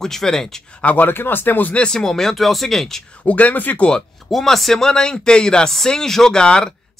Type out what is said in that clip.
Diferente. Agora, o que nós temos nesse momento é o seguinte: o Grêmio ficou uma semana inteira sem jogar,